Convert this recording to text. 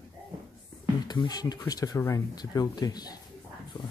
He commissioned Christopher Wren to build this.